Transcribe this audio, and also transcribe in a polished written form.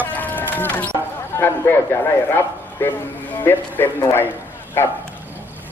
ท่านก็จะได้รับเต็มเม็ดเต็มหน่วยครับ